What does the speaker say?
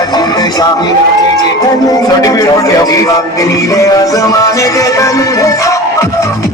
Certificate पण घ्या. नीले आसमाने के तले.